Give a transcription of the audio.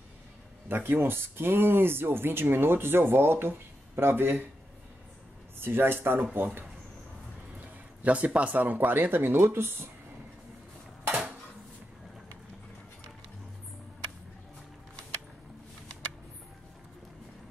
Daqui uns 15 ou 20 minutos eu volto para ver se já está no ponto. Já se passaram 40 minutos.